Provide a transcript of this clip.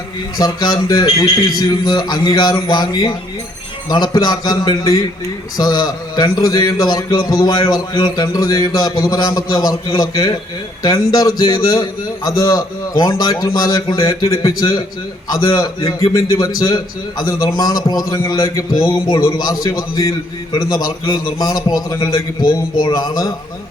സർക്കാരിന്റെ DPCയിൽ നിന്ന് അംഗീകാരം വാങ്ങി നടപ്പിലാക്കാൻ വേണ്ടി ടെൻഡർ ചെയ്യേണ്ട വർക്കുകൾ, പൊതുവായ വർക്കുകൾ, ടെൻഡർ ചെയ്യേണ്ട പൊതുമരാമത്ത് വർക്കുകളൊക്കെ ടെൻഡർ ചെയ്ത് അത് കോൺട്രാക്ടർമാരെ കൊണ്ട് ഏറ്റെടുപ്പിച്ച് അത് എഗ്രിമെന്റ് വെച്ച് അതിന് നിർമ്മാണ പ്രവർത്തനങ്ങളിലേക്ക് പോകുമ്പോൾ, ഒരു വാർഷിക പദ്ധതിയിൽ പെടുന്ന വർക്കുകൾ നിർമ്മാണ പ്രവർത്തനങ്ങളിലേക്ക് പോകുമ്പോഴാണ്.